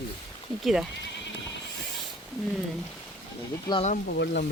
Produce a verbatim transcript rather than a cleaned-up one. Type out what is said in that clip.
நிற்கிதா? ம். இதுக்கெல்லாம் இப்போ வெள்ளம்.